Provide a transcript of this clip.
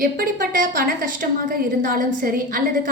எப்படிப்பட்ட பண கஷ்டமாக இருந்தாலும் சரி, அல்லது